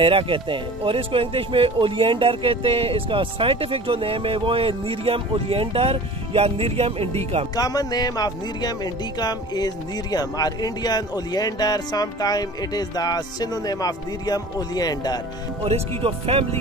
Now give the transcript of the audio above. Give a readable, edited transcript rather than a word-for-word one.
कहते हैं और इसको इंग्लिश में ओलियंडर कहते हैं। इसका साइंटिफिक जो नेम है वो है नीरियम ओलियंडर या Nerium indicum। Common name of Nerium indicum is Nerium or Indian oleander. Sometime it is the synonym of Nerium oleander। और इसकी जो फैमिली